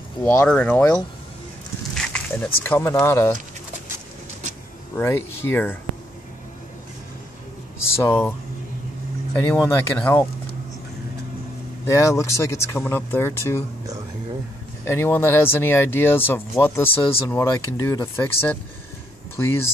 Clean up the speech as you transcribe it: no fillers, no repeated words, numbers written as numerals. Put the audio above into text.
Water and oil, and it's coming out of right here. So anyone that can help. Yeah, it looks like it's coming up there too. Down here. Anyone that has any ideas of what this is and what I can do to fix it, please.